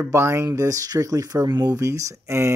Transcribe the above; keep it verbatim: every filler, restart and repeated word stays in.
Buying this strictly for movies and